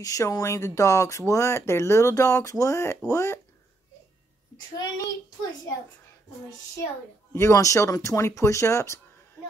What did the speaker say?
Showing the dogs what? Their little dogs what? What? 20 push-ups. I'm going to show them. You're going to show them 20 push-ups? No.